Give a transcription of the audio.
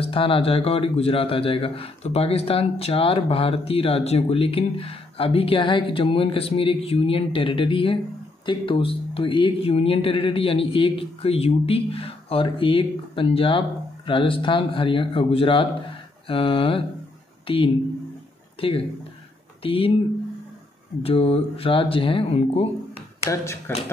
राजस्थान आ जाएगा और गुजरात आ जाएगा। तो पाकिस्तान 4 भारतीय राज्यों को, लेकिन अभी क्या है कि जम्मू एंड कश्मीर एक यूनियन टेरिटरी है, ठीक। तो एक यूनियन टेरिटरी यानी एक यूटी और एक पंजाब, राजस्थान, हरियाणा, गुजरात, 3, ठीक है, 3 जो राज्य हैं उनको टच करता।